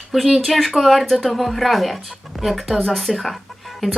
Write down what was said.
Później ciężko bardzo to poprawiać, jak to zasycha. Więc